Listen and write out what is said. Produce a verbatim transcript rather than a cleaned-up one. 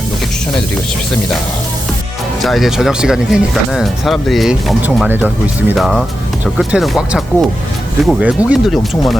이렇게 추천해드리고 싶습니다. 자, 이제 저녁 시간이 되니까는 사람들이 엄청 많아지고 있습니다. 저 끝에는 꽉 찼고 그리고 외국인들이 엄청 많아요.